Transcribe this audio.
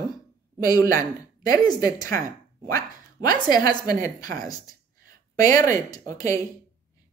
Beyolanda, that is the time. Once her husband had passed, buried, okay?